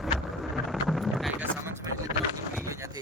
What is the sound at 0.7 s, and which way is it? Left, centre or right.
Vehicle, centre.